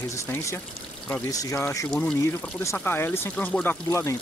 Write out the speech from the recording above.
Resistência, para ver se já chegou no nível para poder sacar ela e sem transbordar tudo lá dentro.